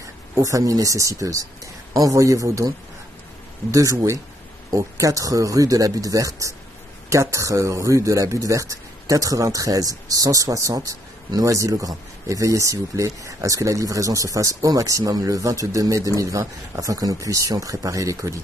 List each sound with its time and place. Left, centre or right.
0.0 s a man's voice: right
3.7 s a man's voice: right